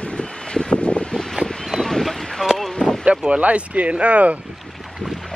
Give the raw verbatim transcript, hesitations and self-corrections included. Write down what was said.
That boy light skin now.